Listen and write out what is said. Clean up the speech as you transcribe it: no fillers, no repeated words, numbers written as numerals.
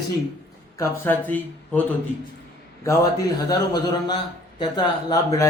कापसाची होत होती. गावातील हजारो मजुरांना त्याचा लाभ मिळाला.